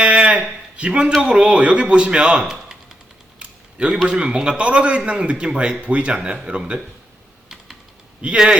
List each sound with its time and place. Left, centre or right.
0.0 s a sound: right
0.8 s a man's voice: right
3.3 s typing: right
3.9 s a man's voice: centre
7.4 s typing: centre
8.2 s a man's voice: right